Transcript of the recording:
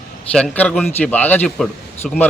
శంకర్ గురించి బాగా చెప్పాడు సుకుమార్.